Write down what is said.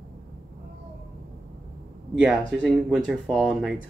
Yeah, so you're saying winter, fall, nighttime.